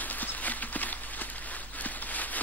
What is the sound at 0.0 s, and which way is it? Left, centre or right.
Walk, left.